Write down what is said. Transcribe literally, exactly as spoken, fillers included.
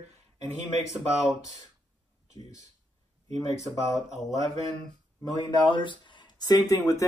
And he makes about, geez, he makes about eleven million dollars. Same thing with